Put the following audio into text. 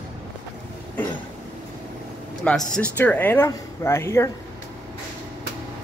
My sister Anna right here.